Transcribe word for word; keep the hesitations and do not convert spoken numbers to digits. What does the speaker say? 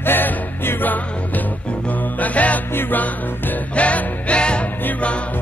Help you Rhonda, help you Rhonda, help, help you Rhonda.